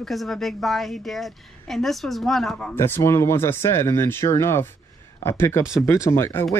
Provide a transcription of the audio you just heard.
Because of a big buy he did. And this was one of them. That's one of the ones I said. And then sure enough, I pick up some boots. I'm like, oh, wait.